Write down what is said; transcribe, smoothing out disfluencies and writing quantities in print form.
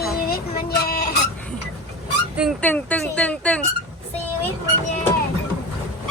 ชีวิตมันแย่ ตึงตึงตึงตึงตึง ชีวิตมันแย่